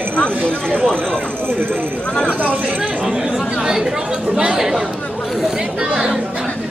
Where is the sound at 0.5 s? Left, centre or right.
Left.